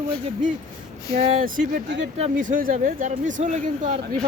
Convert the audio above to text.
যে শিপের টিকিটটা মিস হয়ে যাবে, যারা মিস হলে কিন্তু আর।